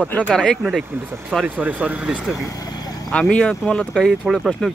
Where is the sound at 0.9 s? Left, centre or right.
Right.